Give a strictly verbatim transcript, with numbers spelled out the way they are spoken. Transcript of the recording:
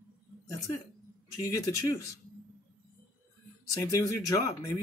That's it. So you get to choose. Same thing with your job. Maybe